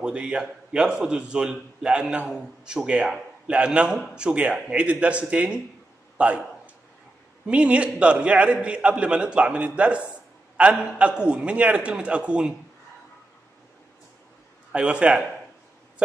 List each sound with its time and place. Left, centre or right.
0.0 s a man's voice: centre
6.1 s a sound: centre
7.4 s a man's voice: centre
14.7 s a man's voice: centre